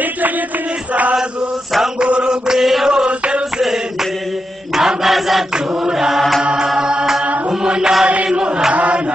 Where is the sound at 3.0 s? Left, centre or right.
Right.